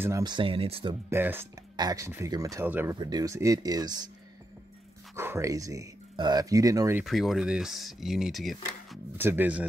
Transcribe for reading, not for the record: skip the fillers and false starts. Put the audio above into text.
I'm saying it's the best action figure Mattel's ever produced. It is crazy. If you didn't already pre-order this, you need to get to business.